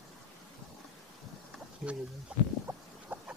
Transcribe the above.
Şeýle.